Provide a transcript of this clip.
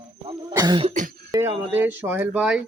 আমাদের সোহেল ভাই।